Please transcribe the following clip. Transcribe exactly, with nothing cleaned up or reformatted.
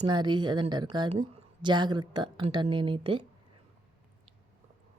నారి అదంటారు కాదు, జాగ్రత్త అంటాను నేనైతే.